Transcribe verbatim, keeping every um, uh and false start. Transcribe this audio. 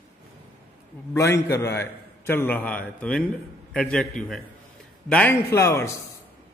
Blowing कर रहा है, चल रहा है, तो विंड एडजेक्टिव है। Dying flowers.